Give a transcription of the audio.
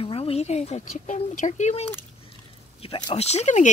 Rowena is a chicken turkey wing. Oh, she's gonna get.